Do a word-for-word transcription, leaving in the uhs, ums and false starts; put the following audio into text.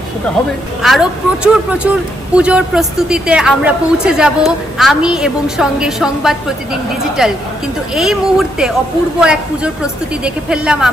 সেটা হবে। আরও প্রচুর প্রচুর পুজোর প্রস্তুতিতে আমরা পৌঁছে যাব, আমি এবং সঙ্গে সংবাদ প্রতিদিন ডিজিটাল। কিন্তু এই মুহূর্তে অপূর্ব এক পুজোর প্রস্তুতি দেখে ফেললাম।